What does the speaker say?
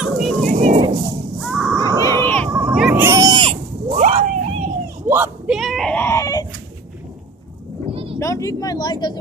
You're idiot! You're idiot! You're idiot! Whoop! There it is! Don't think my light doesn't.